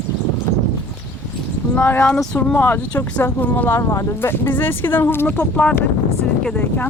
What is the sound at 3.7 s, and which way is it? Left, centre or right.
Speech, left.